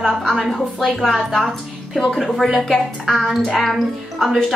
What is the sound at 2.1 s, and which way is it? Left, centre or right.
A woman's voice, centre.